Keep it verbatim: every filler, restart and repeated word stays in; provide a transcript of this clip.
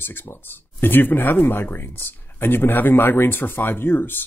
Six months. If you've been having migraines and you've been having migraines for five years,